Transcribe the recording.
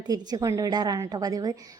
തിരിച്ച് കൊണ്ടുവിടാറാണ് കേട്ടോ പതിവ്.